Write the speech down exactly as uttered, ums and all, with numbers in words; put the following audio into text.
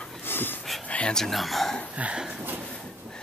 My hands are numb.